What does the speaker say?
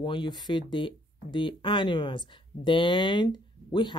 When you feed the animals. Then we have.